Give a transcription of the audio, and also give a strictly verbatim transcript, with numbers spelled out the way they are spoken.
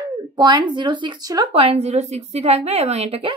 Point zero six ছিল, point zero সিক্সই থাকবে এবং এটাকে।